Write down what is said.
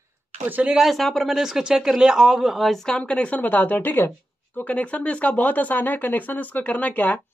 तो चलिए गाइस यहाँ पर मैंने इसको चेक कर लिया। अब इसका हम कनेक्शन बताते हैं, ठीक है। तो कनेक्शन भी इसका बहुत आसान है। कनेक्शन इसको करना क्या है,